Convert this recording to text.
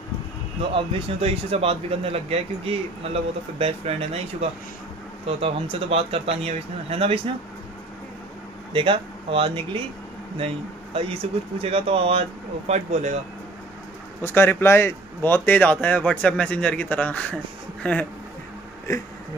तो अब विष्णु तो ईशु से बात भी करने लग गया है, क्योंकि मतलब वो तो बेस्ट फ्रेंड है ना ईशु का, तो तब हमसे तो बात करता नहीं है विष्णु, है ना विष्णु? देखा आवाज़ निकली नहीं, और ईशु कुछ पूछेगा तो आवाज़ फट बोलेगा, उसका रिप्लाई बहुत तेज़ आता है व्हाट्सएप मैसेंजर की तरह।